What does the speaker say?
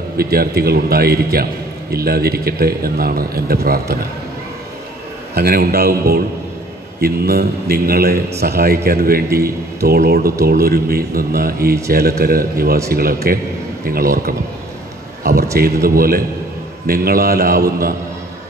വിദ്യാർത്ഥികളുണ്ടായിരിക്കാം, ഇല്ലാതിരിക്കട്ടെ എന്നാണ് എന്റെ പ്രാർത്ഥന. അങ്ങനെ ഉണ്ടാകുമ്പോൾ ഇന്ന് നിങ്ങളെ സഹായിക്കാൻ വേണ്ടി തോളോട് തോളുരുമി നിന്ന ഈ ചേലക്കര നിവാസികളൊക്കെ നിങ്ങൾ ഓർക്കണം. അവർ ചെയ്തതുപോലെ നിങ്ങളാലാവുന്ന